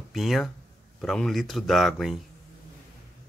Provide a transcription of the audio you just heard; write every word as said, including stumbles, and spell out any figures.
Tampinha para um litro d'água, hein?